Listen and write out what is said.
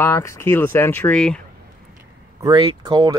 Locks, keyless entry, great cold